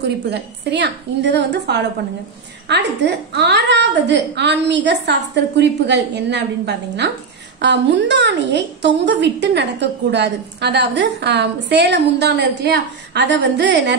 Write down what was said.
குறிப்புகள். சரியா? இந்த இதை வந்து ஃபாலோ பண்ணுங்க. அடுத்து ஆறாவது ஆன்மீக சாஸ்திர குறிப்புகள் என்ன அப்படின்னு பாத்தீங்கன்னா, முந்தானையை தொங்க விட்டு நடக்கக்கூடாது. அதாவது சேலை முந்தானை இருக்கு இல்லையா, அதை வந்து